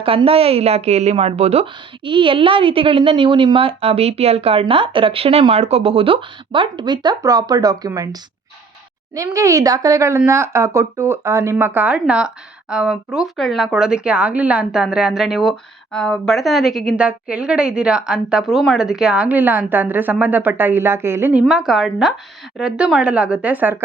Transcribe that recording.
ಕಂದಾಯ ಇಲಾಖೆಯಲ್ಲಿ ಮಾಡ್ಬೋದು. ಈ ಎಲ್ಲ ರೀತಿಗಳಿಂದ ನೀವು ನಿಮ್ಮ BPL ಕಾರ್ಡ್ನ ರಕ್ಷಣೆ ಮಾಡ್ಕೋಬಹುದು, but with a proper documents. ನಿಮಗೆ ಈ ದಾಖಲೆಗಳನ್ನು ಕೊಟ್ಟು ನಿಮ್ಮ ಕಾರ್ಡ್ನ ಪ್ರೂಫ್ಗಳನ್ನ ಕೊಡೋದಕ್ಕೆ ಆಗಲಿಲ್ಲ ಅಂತ ಅಂದರೆ, ನೀವು ಬಡತನ ರೇಖೆಗಿಂತ ಕೆಳಗಡೆ ಇದ್ದೀರಾ ಅಂತ ಪ್ರೂವ್ ಮಾಡೋದಕ್ಕೆ ಆಗಲಿಲ್ಲ ಅಂತ ಅಂದರೆ, ಸಂಬಂಧಪಟ್ಟ ಇಲಾಖೆಯಲ್ಲಿ ನಿಮ್ಮ ಕಾರ್ಡ್ನ ರದ್ದು ಮಾಡಲಾಗುತ್ತೆ. ಸರ್ಕಾರ.